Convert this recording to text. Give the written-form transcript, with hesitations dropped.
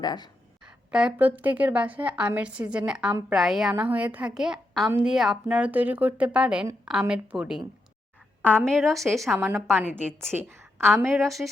প্রায় প্রত্যেকের বাসায় আমের সিজনে আম প্রায়ই আনা হয়ে থাকে। আম দিয়ে আপনারা তৈরি করতে পারেন আমের পুডিং। আমের রসে সামান্য পানি দিচ্ছি। আমের রসের।